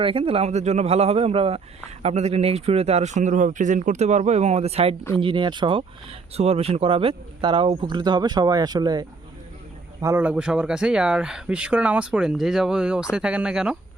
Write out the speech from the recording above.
রাখেন, তাহলে আমাদের জন্য ভালো হবে। আমরা আপনাদেরকে নেক্সট ভিডিওতে আরও সুন্দরভাবে প্রেজেন্ট করতে পারবো এবং আমাদের সাইট ইঞ্জিনিয়ার সহ সুপারভিশন করাবে, তারাও উপকৃত হবে, সবাই আসলে ভালো লাগবে সবার কাছেই। আর বিশেষ করে নামাজ পড়েন, যে যা অবস্থায় থাকেন না কেন।